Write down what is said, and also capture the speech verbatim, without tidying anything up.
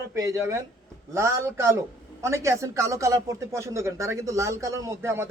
পেয়ে যাবেন লাল কালো। অনেকে আছেন কালো কালার পরতে পছন্দ করেন, তারা কিন্তু লাল কালোর মধ্যে আমাদের।